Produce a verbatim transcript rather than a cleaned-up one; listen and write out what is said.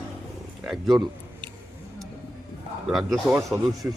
একজন রাজ্যসভার সদস্য।